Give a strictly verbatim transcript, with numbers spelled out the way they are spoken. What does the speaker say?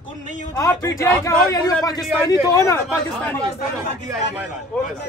आप P T I का हो या नहीं, पाकिस्तानी तो हो ना, पाकिस्तानी।